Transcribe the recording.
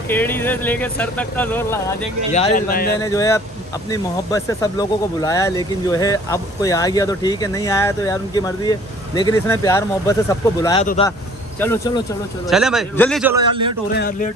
एड़ी से लेके सर तक का जोर लगा देंगे यार। इस बंदे ने जो है अपनी मोहब्बत से सब लोगों को बुलाया, लेकिन जो है अब कोई आ गया तो ठीक है, नहीं आया तो यार उनकी मर्जी है, लेकिन इसने प्यार मोहब्बत से सबको बुलाया तो था। चलो चलो चलो चलो चले भाई जल्दी चलो यार, लेट हो रहे हैं यार, लेट।